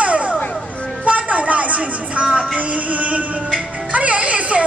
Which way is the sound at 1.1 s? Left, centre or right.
Right.